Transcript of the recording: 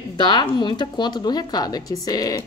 Dá muita conta do recado. Aqui você